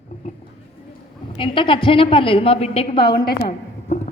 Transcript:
ఎంత ఖర్చైనా పర్లేదు, మా బిడ్డకి బాగుంటే చాలు.